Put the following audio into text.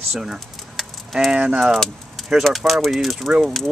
Sooner. And here's our fire. We used real